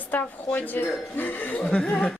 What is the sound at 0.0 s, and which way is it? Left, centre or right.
Speech, left.